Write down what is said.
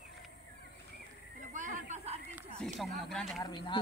Se lo voy a dejar pasar, bicha. Sí, son unas grandes arruinadas.